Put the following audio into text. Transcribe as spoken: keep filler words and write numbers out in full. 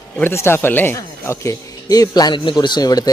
ഇവിടുത്തെ സ്റ്റാഫ് അല്ലേ? ഓക്കെ. ഈ പ്ലാനറ്റിനെ കുറിച്ചും ഇവിടുത്തെ.